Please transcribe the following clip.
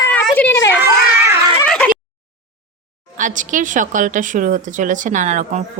আজকের সকালটা শুরু হতে চলেছে নানা রকম।